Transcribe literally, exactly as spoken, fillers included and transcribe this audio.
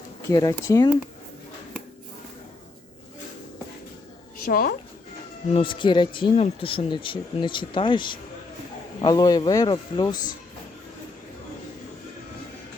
Кератин. Що? Ну, з кератином, ти що, не, чи- не читаєш? Алоє вера плюс.